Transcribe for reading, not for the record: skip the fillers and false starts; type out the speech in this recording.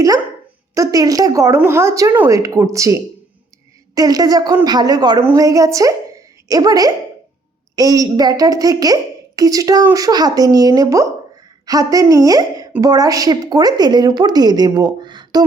দিলাম। তো তেলটা গরম হওয়ার জন্য ওয়েট করছি। তেলটা যখন ভালো গরম হয়ে গেছে, এবারে এই ব্যাটার থেকে কিছুটা অংশ হাতে নিয়ে নেব। হাতে নিয়ে বড়ার শেপ করে তেলের উপর দিয়ে দেব। তো।